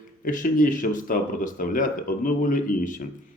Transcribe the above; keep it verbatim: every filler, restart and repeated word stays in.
Ще ні, щоб став протиставляти одну волю іншим.